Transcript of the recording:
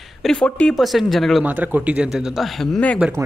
ಬರೀ 40% ಜನಗಳು ಮಾತ್ರ ಕೊಟ್ಟಿದೆ ಅಂತ ಹೆಮ್ಮೆಯಾಗಿ ಬರ್ಕೊಂಡು.